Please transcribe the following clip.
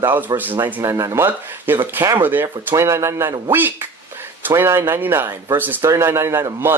versus $19.99 a month. You have a camera there for $29.99 a week. $29.99 versus $39.99 a month.